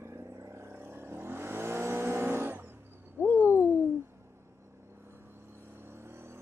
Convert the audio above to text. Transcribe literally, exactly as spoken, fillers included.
Woo!